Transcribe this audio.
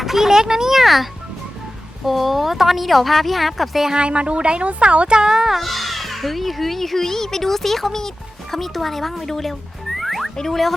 ทีเล็กนะเนี่ย โอ้ตอนนี้เดี๋ยวพาพี่ฮาร์ปกับเซฮายมาดูไดโนเสาร์จ้า เฮ้ยเฮ้ยเฮ้ยไปดูซิเขามีตัวอะไรบ้างไปดูเร็ว ไปดูเร็ว